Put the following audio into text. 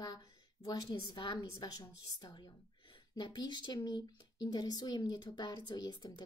Właśnie z Wami, z Waszą historią. Napiszcie mi, interesuje mnie to bardzo, jestem tego.